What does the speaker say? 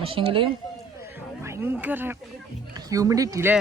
പക്ഷേങ്കിൽ ഭയങ്കര ഹ്യൂമിഡിറ്റി അല്ലേ?